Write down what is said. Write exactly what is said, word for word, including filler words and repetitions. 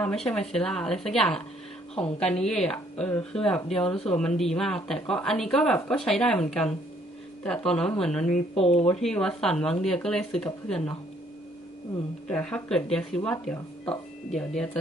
ไม่ใช่ micellar อะไรสักอย่างอะของ Garnier อะเออคือแบบเดียวรู้สึกว่ามันดีมาก แต่ก็อันนี้ก็แบบก็ใช้ได้เหมือนกัน แต่ตอนนั้นเหมือนมันมีโปรที่วัตสันมั้งเดียก็เลยซื้อกับเพื่อนเนาะ อืม แต่ถ้าเกิดเดียคิดว่าเดี๋ยวต่อเดี๋ยวเดียจะ